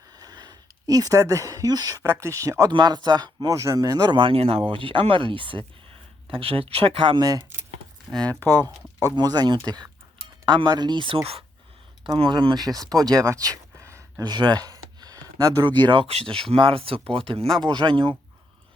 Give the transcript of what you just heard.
I wtedy już praktycznie od marca możemy normalnie nawozić amaryllisy. Także czekamy po odmłodzeniu tych amaryllisów. To możemy się spodziewać, że na drugi rok, czy też w marcu po tym nawożeniu.